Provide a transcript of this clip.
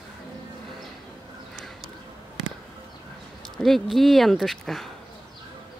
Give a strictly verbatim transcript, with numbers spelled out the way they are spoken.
Легендушка.